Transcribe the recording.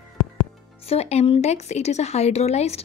So MDEX, it is a hydrolyzed